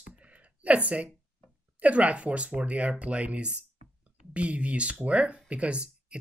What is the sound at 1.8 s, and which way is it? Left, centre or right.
Speech, right.